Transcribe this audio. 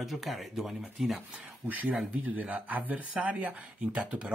Giocare. Domani mattina uscirà il video della avversaria, intanto però.